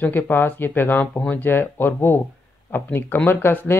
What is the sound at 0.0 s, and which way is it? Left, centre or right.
Speech, left.